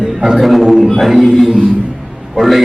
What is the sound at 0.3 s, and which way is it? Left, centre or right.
Music, centre.